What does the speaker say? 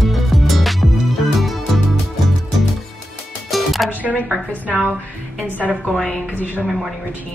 I'm just gonna make breakfast now instead of going, because usually my morning routine.